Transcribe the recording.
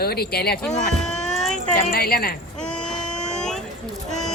อ ดีใจแล้วที่ฮอด จำได้แล้วนะ